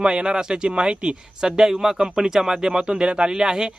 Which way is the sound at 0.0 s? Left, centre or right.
Right.